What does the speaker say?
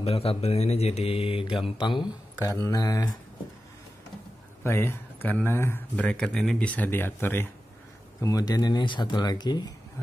Kabel-kabelnya ini jadi gampang karena apa ya? Karena bracket ini bisa diatur ya. Kemudian ini satu lagi.